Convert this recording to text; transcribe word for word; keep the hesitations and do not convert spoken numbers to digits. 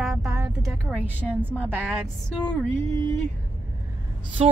Drive by of the decorations. My bad. Sorry. Sorry.